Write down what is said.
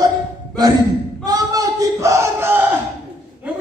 Baridi. Mama kipara.